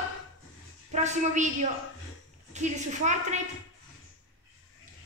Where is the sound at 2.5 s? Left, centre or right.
Centre.